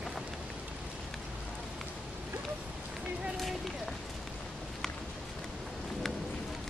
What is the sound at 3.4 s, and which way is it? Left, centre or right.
Run, centre.